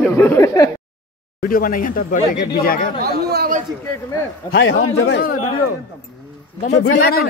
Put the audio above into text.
Video बनाइए तब birthday के विजय के। हाय हम जेबै वीडियो। वीडियो बनाइ।